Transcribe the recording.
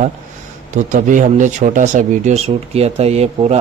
तो तभी हमने छोटा सा वीडियो शूट किया था। ये पूरा।